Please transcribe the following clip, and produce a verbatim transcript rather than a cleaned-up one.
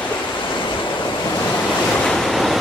(no speech)